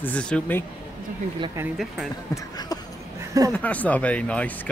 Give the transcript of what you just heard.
Does this suit me? I don't think you look any different. Well, that's not very nice.